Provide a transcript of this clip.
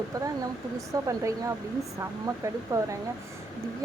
இப்போ தான் என்ன புதுசாக பண்ணுறீங்க அப்படின்னு செம்ம கடுப்பாகிறாங்க. திவ்யா.